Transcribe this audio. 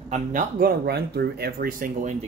I'm not going to run through every single